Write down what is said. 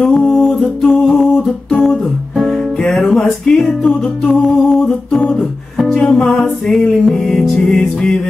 Tudo, tudo, tudo. Quero mais que tudo, tudo, tudo. Te amar sem limites, viver.